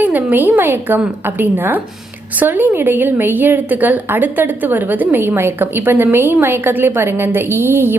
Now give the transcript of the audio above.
இந்த மெய்மயக்கம் அப்படின்னா சொல்லின் இடையில் மெய்யெழுத்துக்கள் அடுத்தடுத்து வருவது மெய்மயக்கம். இப்போ இந்த மெய் மயக்கத்திலே பாருங்க, இந்த ஈ